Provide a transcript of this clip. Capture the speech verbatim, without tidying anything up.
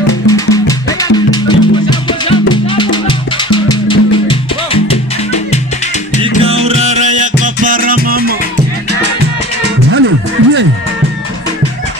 Ikaurara ya kapara mama. Halo, yeah.